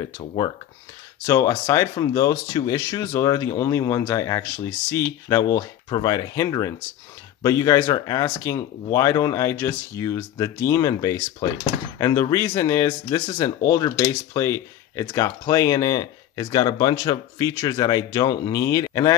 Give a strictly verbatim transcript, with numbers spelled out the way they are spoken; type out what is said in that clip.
It to work. So aside from those two issues, those are the only ones I actually see that will provide a hindrance. But you guys are asking, why don't I just use the Demon base plate? And the reason is this is an older base plate. It's got play in it. It's got a bunch of features that I don't need. And I